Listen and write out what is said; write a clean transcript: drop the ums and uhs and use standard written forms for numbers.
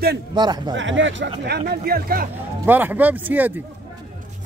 مرحبا. عليك في العمل ديالك. مرحبا بسيادي.